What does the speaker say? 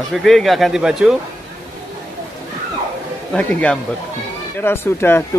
Mas Fikri nggak ganti baju? Lagi ngambek. Kira sudah.